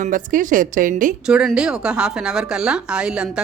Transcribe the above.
మెంబర్స్కి షేర్ చేయండి. చూడండి, ఒక half an hour కల్లా ఆయిల్ అంతా